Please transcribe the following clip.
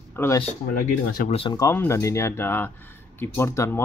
Halo guys, kembali lagi dengan Evolution.com dan ini ada keyboard dan mouse.